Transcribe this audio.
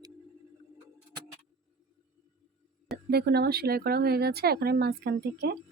দেখুন আমার সেলাই করা হয়ে গেছে। এখন আমি মাঝখান থেকে